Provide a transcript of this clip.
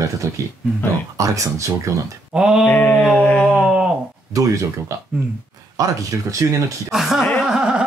やった時の荒木さんの状況なんだよ。ああ。どういう状況か。うん。荒木飛呂彦中年の危機です。